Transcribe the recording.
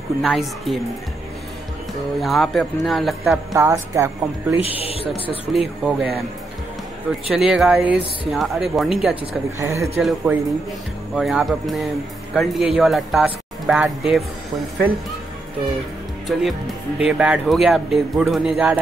Nice game. तो यहाँ पे अपना लगता है task accomplish successfully हो गया है। तो चलिए गाइस यहाँ, अरे वार्निंग क्या चीज़ का दिखाया है, चलो कोई नहीं। और यहाँ पे अपने कर लिए ये वाला task bad day fulfil. तो चलिए डे बैड हो गया, अब डे गुड होने जा रहा है।